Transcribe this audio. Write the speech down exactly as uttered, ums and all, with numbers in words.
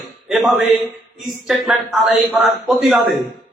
এভাবে স্টেটমেন্ট আদায় করার প্রতিবাদে।